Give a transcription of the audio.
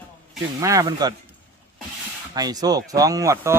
ซึ่งมามันก็ ให้โชคสองงวดต่อ